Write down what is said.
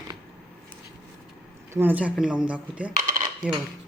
तुम्हाला झाकण लावून दाखवते. हे बघा.